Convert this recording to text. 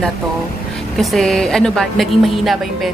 Na to. Kasi ano ba, naging mahina ba yung benta?